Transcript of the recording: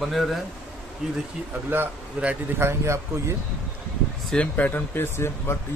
बने रहें। ये देखिए अगला वैरायटी दिखाएंगे आपको, ये सेम पैटर्न पे सेम, बट।